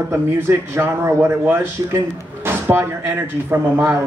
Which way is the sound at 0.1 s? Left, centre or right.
Right.